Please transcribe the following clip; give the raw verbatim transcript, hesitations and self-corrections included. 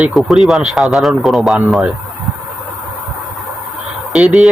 এই কুফুরি বান সাধারণ কোনো বান নয়। এ দিয়ে।